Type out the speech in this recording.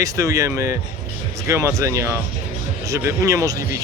Rejestrujemy zgromadzenia, żeby uniemożliwić.